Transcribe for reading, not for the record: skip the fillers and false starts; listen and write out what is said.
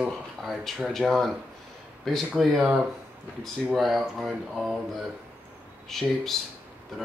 I trudge on. Basically, you can see where I outlined all the shapes that